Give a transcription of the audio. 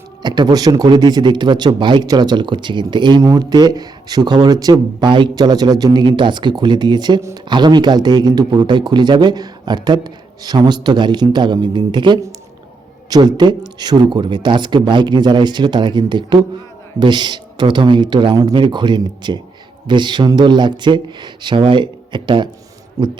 একটা পোর্শন খুলে দিয়েছে, দেখতে পাচ্ছ বাইক চলাচল করছে। কিন্তু এই মুহূর্তে সুখবর হচ্ছে বাইক চলাচলের জন্য কিন্তু আজকে খুলে দিয়েছে, আগামীকাল থেকে কিন্তু পুরোটাই খুলে যাবে, অর্থাৎ সমস্ত গাড়ি কিন্তু আগামী দিন থেকে চলতে শুরু করবে। তো আজকে বাইক নিয়ে যারা এসেছিলো তারা কিন্তু একটু বেশ প্রথমে একটু রাউন্ড মেরে ঘুরে নিচ্ছে, বেশ সুন্দর লাগছে, সবাই একটা।